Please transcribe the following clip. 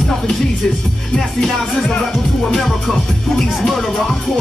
Tough Jesus. Nasty Nas is a rebel to America. Police murderer, I'm calling.